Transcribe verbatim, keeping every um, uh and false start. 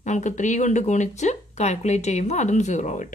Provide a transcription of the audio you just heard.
നമുക്ക് ത്രീ കൊണ്ട് ഗുണിച്ച് കാൽക്കുലേറ്റ് ചെയ്യുമ്പോൾ അതും സീറോ കിട്ടും.